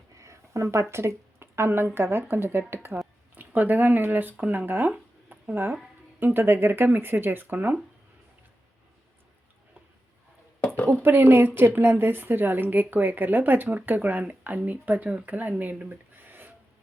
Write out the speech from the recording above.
మనం పచ్చడి అన్నం కదా, కొంచెం గట్టిగా కావాలి. కొద్దిగా నీళ్ళు వేసుకున్నాం కదా, అలా ఇంత దగ్గరగా మిక్సీ చేసుకున్నాం. ఉప్పు నేను చెప్పినంత వేస్తే చాలు, ఇంకెక్కువ ఎక్కర్లేదు. పచ్చిమిరపకాయలు కూడా అన్ని పచ్చిమిరపకాయలు అన్ని ఎండుమిర్చి.